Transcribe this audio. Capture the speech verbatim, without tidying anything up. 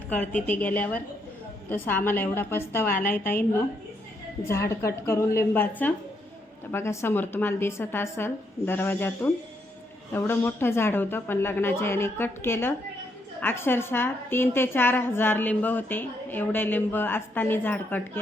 कळते ते गेल्यावर. तसं आम्हाला एवढा पस्तावा आला आहे ताईंनो, झाड कट करून लिंबाचं. तर बघा, समोर तुम्हाला दिसत असेल दरवाजातून, एवढं मोठं झाड होतं, पण लग्नाच्या याने कट केलं. अक्षरशः तीन ते चार हजार लिंब होते. एवढे लिंब असताना झाड कट केलं.